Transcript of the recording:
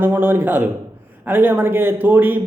అందంగా ఉండవని కాదు. అలాగే మనకి తోడి.